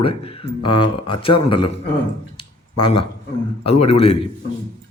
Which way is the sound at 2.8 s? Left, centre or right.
Centre.